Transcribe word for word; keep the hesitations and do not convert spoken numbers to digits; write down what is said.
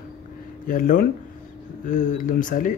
ያለውን ለምሳሌ።